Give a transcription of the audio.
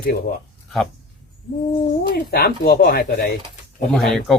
สิบ่พ่อ ครับ โอ้ยสามตัวพ่อให้ตัวใด ผมให้